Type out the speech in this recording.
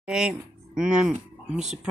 Okay, and then he surprised.